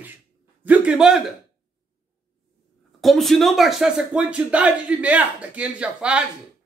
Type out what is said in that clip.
Viu quem manda? Como se não bastasse a quantidade de merda que eles já fazem.